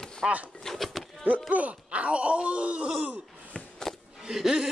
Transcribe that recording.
Ah. Ow! Oh.